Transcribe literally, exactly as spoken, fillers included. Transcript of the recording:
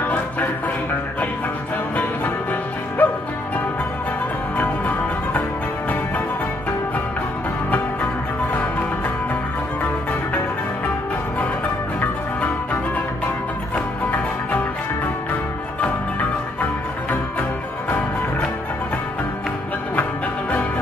One, two, three. Please won't you tell me who is she? Woo! Let the wind and the rain.